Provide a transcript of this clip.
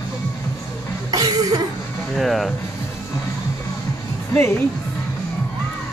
Yeah. Me?